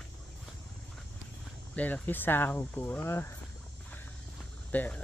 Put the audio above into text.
Đây là phía sau của.